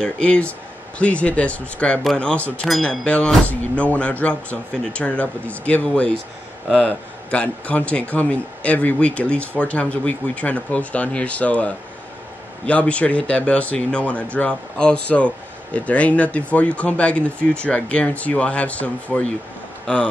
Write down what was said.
There is, please hit that subscribe button. Also, turn that bell on so you know when I drop, because I'm finna turn it up with these giveaways. Got content coming every week, at least 4 times a week we trying to post on here. So, y'all be sure to hit that bell so you know when I drop. Also, if there ain't nothing for you, come back in the future. I guarantee you I'll have something for you.